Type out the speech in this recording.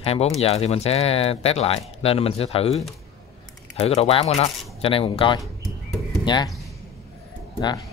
24 giờ thì mình sẽ test lại, lên mình sẽ thử thử cái độ bám của nó cho anh em cùng coi nha. Đó.